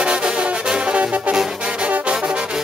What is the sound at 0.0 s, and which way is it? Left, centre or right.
Music, right.